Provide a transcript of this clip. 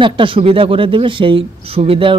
একটা সুবিধা করে দেবে, সেই সুবিধা।